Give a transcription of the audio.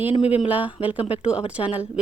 నేను మీ Vimala. Welcome back to our channel.